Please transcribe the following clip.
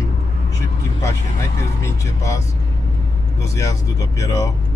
Szybkim pasie. Najpierw zmieńcie pas do zjazdu dopiero.